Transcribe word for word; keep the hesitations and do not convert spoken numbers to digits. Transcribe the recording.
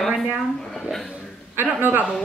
Rundown. I don't know about the